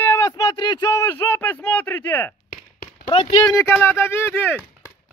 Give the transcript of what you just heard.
Смотри, что вы жопой смотрите? Противника надо видеть!